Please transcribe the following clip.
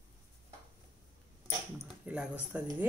ఇలాగ వస్తుంది ఇది.